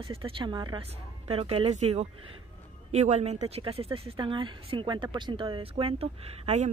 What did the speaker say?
Estas chamarras, pero ¿qué les digo? Igualmente, chicas, estas están al 50% de descuento. Hay en